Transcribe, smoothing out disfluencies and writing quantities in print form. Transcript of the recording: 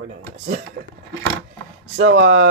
We're doing this. So,